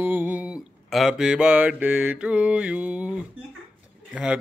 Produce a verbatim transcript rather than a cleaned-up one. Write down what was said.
Happy birthday to you.